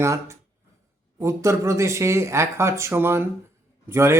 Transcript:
উত্তরপ্রদেশে এক হাত সমান জলের।